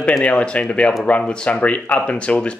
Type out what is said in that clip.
They've been the only team to be able to run with Sunbury up until this